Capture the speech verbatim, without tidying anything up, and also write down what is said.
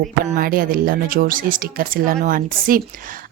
Open ಮಾಡಿ ಅದೆಲ್ಲನೂ ಜೋಡಿಸಿ, stickers ಎಲ್ಲನೂ ಅಂಟಿಸಿ.